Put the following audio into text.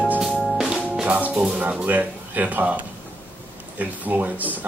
Gospel and I let hip hop influence.